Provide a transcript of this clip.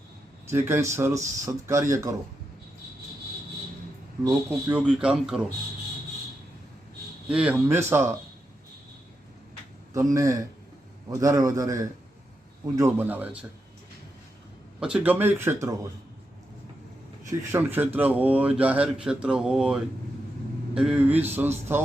જે કંઈ સરસ સત્કાર્ય કરો, લોક ઉપયોગી કામ કરો, એ હંમેશા તમને વધારે વધારે ઉજ્જવળ બનાવે છે. પછી ગમે એ ક્ષેત્ર હોય, શિક્ષણ ક્ષેત્ર હોય, જાહેર ક્ષેત્ર હોય, એવી વિવિધ સંસ્થાઓ.